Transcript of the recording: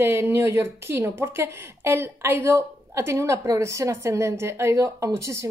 Neoyorquino, porque él ha tenido una progresión ascendente, ha ido a muchísimos.